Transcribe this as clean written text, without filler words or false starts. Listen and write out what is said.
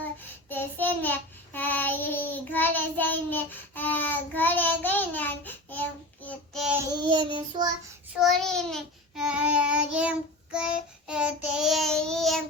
તે છે ને એ ઘરે જઈને, ઘરે ગઈને એમ કે તે એને છોડીને એમ તે એમ.